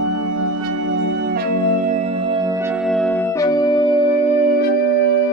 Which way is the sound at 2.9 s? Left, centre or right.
Centre.